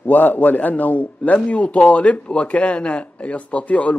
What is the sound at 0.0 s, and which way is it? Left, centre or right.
A man's voice, left.